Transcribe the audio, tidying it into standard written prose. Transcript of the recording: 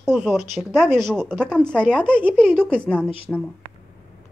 Узорчик довяжу до конца ряда и перейду к изнаночному.